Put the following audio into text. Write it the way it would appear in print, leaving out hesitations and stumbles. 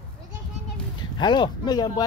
Hello, mê yam bua.